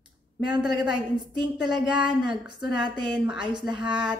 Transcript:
Meron talaga tayong instinct talaga na gusto natin maayos lahat.